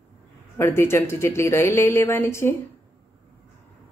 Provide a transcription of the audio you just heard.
અડધી ચમચી જેટલી રઈ લઈ લેવાની છે.